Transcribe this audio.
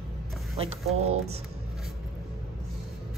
Like old.